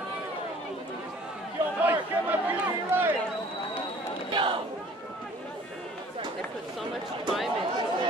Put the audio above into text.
Yo, Mark, get my QB right. They put so much time into it.